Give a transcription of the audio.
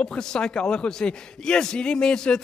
Opgesaai alle goed sê, "Jesus, hierdie mense het